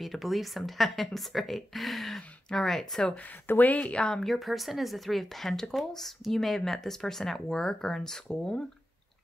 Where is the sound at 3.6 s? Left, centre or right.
Left.